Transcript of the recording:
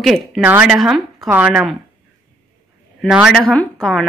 Okay, நாடகம் காணம், நாடகம் காணம்.